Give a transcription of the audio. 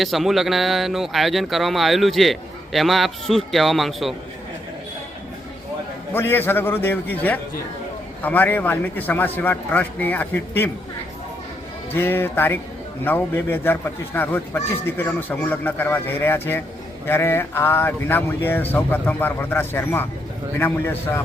સમૂહ લગ્નનું આયોજન કરવામાં આવેલું છે, એમાં આપ શું કહેવા માંગશો? બોલીએ સદગુરુ દેવ કી છે. અમારી વાલ્મીકી સમાજ સેવા ટ્રસ્ટની આખી ટીમ જે તારીખ 9/2/2025ના રોજ 25 દીકરીઓનું સમૂહ લગ્ન કરવા જઈ રહ્યા છે, ત્યારે આ વિનામૂલ્યે સૌ પ્રથમવાર વડોદરા શહેરમાં વિનામૂલ્યે.